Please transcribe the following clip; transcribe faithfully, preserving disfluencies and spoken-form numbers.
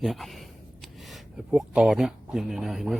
เนี่ย พวกตอเนี่ยอย่างเนี้ยนะเห็นไหม